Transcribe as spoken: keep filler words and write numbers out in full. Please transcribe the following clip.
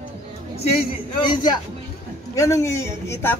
Si Isa, nganong itap.